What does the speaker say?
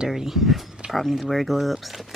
Dirty. Probably need to wear gloves.